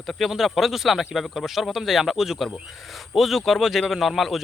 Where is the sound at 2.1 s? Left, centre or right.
Centre.